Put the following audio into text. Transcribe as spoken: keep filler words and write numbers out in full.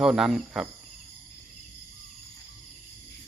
ท่านั้นครับ